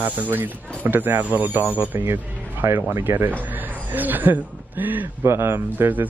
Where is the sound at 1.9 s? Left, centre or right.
Right.